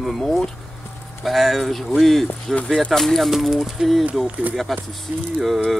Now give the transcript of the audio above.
Me montre. Ben, oui, je vais être amené à me montrer, donc il n'y a pas de souci.